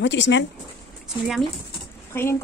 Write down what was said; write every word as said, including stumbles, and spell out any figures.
What you smell? Smell yummy? Kainin ko.